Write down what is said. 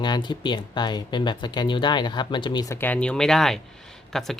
งานที่เปลี่ยนไปเป็นแบบสแกนนิ้วได้นะครับ มันจะมีสแกนนิ้วไม่ได้ กับสแก